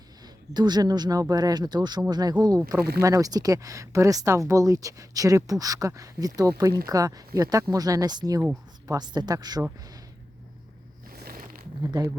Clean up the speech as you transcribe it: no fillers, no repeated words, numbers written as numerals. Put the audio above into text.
Дуже нужно обережно, тому що можна й голову пробити. У мене ось тільки перестав болить черепушка від того пенька. І отак можна і на снігу впасти. Так що, не дай Бог.